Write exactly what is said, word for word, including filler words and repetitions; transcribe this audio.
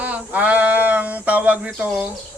Ang tawag nito,